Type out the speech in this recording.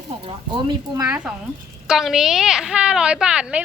600โอ้มีปูม้าสอง กล่องนี้500 บาทไม่